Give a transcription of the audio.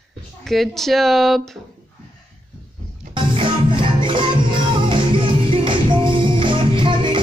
Good job.